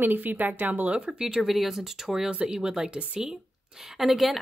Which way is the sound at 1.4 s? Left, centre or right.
Centre.